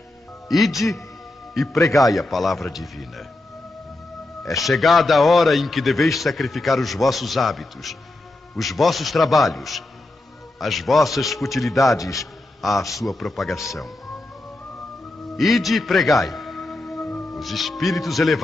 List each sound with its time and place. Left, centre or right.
0.5 s a man's voice: centre
4.5 s a man's voice: centre
12.0 s a man's voice: left
12.6 s a man's voice: centre
15.3 s a man's voice: centre